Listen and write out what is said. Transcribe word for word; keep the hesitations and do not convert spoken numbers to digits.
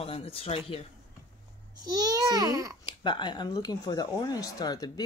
Hold on, it's right here. Yeah. See? But I, I'm looking for the orange star, the big.